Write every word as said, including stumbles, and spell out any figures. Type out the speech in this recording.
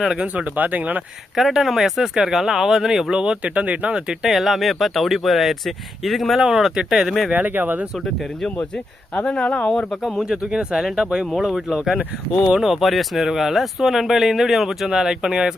நடக்குதுன்னு சொல்லிட்டு பார்த்தீங்கன்னா, கரெக்டாக நம்ம எஸ்எஸ்கே இருக்கான்ல, அவன் வந்து எவ்வளவோ திட்டம் திட்டினா அந்த திட்டம் எல்லாமே இப்போ தவிடி போயிடுச்சு. இதுக்கு மேலே அவனோட திட்டம் எதுவுமே வேலைக்கு ஆகாதுன்னு சொல்லிட்டு தெரிஞ்சும் போச்சு. அதனால அவன் ஒரு பக்கம் மூஞ்ச தூக்கின்னு சைலண்டாக போய் மூளை வீட்டில் உட்காந்து ஓன்னு ஒப்பாரி இருக்கால. ஸோ நண்பர்களே, இந்த வீடியோ பிடிச்சிருந்தா லைக் பண்ணுங்க.